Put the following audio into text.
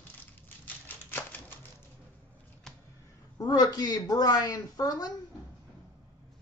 Rookie Brian Ferland.